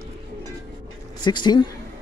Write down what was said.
16.